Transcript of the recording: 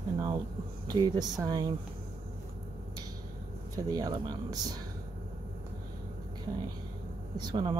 And I'll do the same for the other ones. Okay, this one I